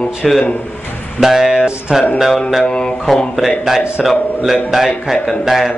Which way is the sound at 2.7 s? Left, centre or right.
Centre.